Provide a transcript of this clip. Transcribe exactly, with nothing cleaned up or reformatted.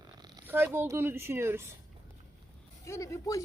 Kaybolduğunu düşünüyoruz. Şöyle bir poz.